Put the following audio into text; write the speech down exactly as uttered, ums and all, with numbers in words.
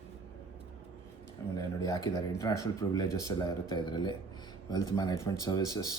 ಆಮೇಲೆ ನೋಡಿ, ಹಾಕಿದ್ದಾರೆ, ಇಂಟರ್ನ್ಯಾಷನಲ್ ಪ್ರಿವಿಲೇಜಸ್ ಎಲ್ಲ ಇರುತ್ತೆ ಇದರಲ್ಲಿ. Wealth management services.